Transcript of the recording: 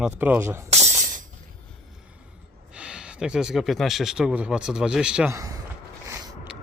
Nadproże. Tak to jest tylko 15 sztuk, bo to chyba co 20.